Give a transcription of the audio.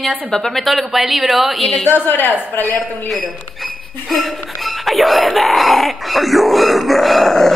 Empaparme todo lo que pueda del libro y... Tienes 2 horas para leerte un libro. ¡Ayúdenme! ¡Ayúdenme!